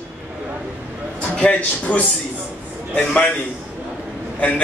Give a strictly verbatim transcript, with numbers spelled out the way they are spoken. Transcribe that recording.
To catch pussy and money. And